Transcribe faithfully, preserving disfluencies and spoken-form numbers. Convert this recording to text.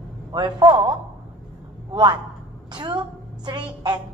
All four. One, two, three, and.